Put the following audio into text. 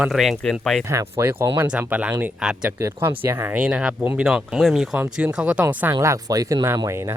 มันแรงเกินไปหากฝอยของมันสำปะหลังนี่อาจจะเกิดความเสียหายนะครับผมพี่น้องเมื่อมีความชื้นเขาก็ต้องสร้างรากฝอยขึ้นมาใหม่นะ